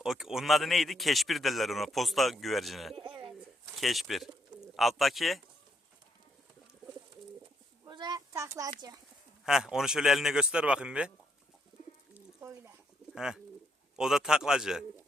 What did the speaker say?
Onun adı neydi? Keşpir derler ona. Posta güvercini. Evet. Keşpir. Alttaki? Bu da taklacı. Heh, onu şöyle eline göster bakayım bir. Böyle. Heh. O da taklacı.